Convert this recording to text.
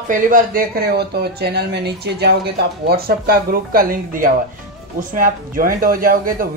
पहली बार देख रहे हो तो चैनल में नीचे जाओगे तो आप व्हाट्सएप का ग्रुप का लिंक दिया हुआ है, उसमें आप ज्वाइंट हो जाओगे तो।